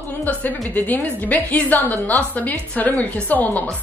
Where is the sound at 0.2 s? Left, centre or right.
Left.